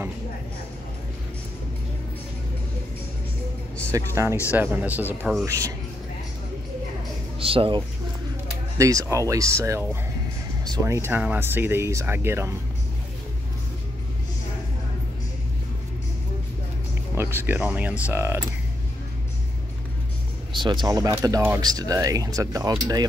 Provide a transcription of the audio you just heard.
$6.97. This is a purse. So these always sell. So anytime I see these, I get them. Looks good on the inside. So it's all about the dogs today. It's a dog day.